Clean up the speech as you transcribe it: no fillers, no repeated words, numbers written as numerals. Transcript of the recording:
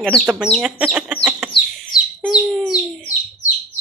Nggak ada temennya.